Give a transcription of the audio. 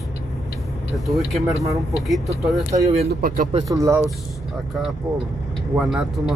Le tuve que mermar un poquito. Todavía está lloviendo para acá, para estos lados, acá por Guanatos más.